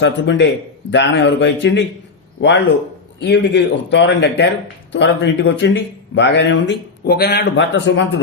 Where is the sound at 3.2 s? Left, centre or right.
Left.